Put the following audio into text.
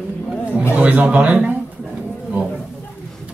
Vous m'autorisez à en parler? Bon.